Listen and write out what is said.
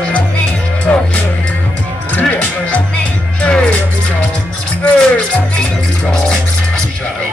Yeah. Hey, we gone. Hey, we gone.